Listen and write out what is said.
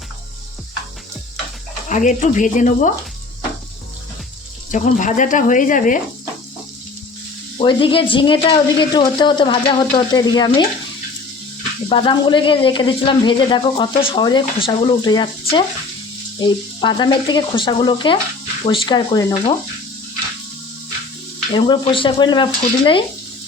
আগে একটু ভেজে নেব। যখন ভাজাটা হয়ে যাবে, ওইদিকে ঝিঙেটা ওদিকে একটু হতে হতে ভাজা হতে হতে এদিকে আমি বাদামগুলোকে রেখে দিচ্ছিলাম ভেজে। দেখো কত সহজে খোসাগুলো উঠে যাচ্ছে। এই বাদামের থেকে খোসাগুলোকে পরিষ্কার করে নেব। এরকম করে পরিষ্কার করে নেব, ফুটলেই।